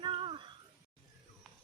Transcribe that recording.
No.